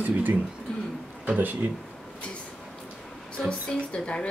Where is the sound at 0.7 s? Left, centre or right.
Centre.